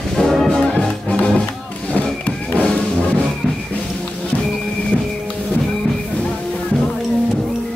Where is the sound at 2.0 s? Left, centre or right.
Left.